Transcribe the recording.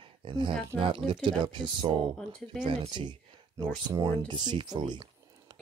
And hath not lifted up his soul to vanity, nor sworn deceitfully.